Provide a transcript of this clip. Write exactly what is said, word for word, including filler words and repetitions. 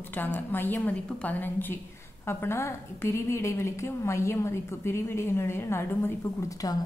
கொடுத்துட்டாங்க. மைய மதிப்பு பதினஞ்சு. அப்படின்னா பிரிவு இடைவெளிக்கு மைய மதிப்பு, பிரிவு இடைவெளியுடைய நடுமதிப்பு கொடுத்துட்டாங்க.